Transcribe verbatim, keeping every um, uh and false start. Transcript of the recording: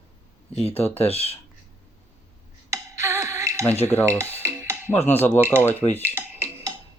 I to też będzie grało. Można zablokować, wyjść.